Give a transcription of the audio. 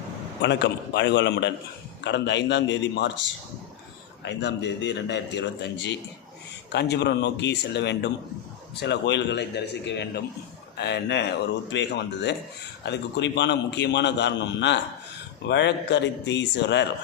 வணக்கம், வாழ்க வளமுடன். கடந்த 5ஆம் தேதி மார்ச் 5ஆம் தேதி 2025 காஞ்சிபுரம் நோக்கி செல்ல வேண்டும், சில கோயில்களை தரிசிக்க வேண்டும் என்ன ஒரு உத்வேகம் வந்தது. அதுக்கு குறிப்பான முக்கியமான காரணம்னா வழக்கறித்தீஸ்வரர்.